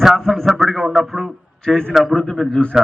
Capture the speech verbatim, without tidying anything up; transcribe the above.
శాసనసభ్యుడిగా ఉన్నప్పుడు చేసిన అభివృద్ధి మీరు చూశారు.